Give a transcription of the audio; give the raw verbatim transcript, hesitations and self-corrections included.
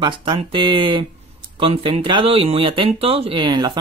Bastante concentrado y muy atentos en la zona.